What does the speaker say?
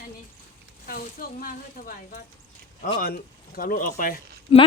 อันนี้เขาส่งมาเพื่อถวายวัด เอาอันขับรถออกไป มา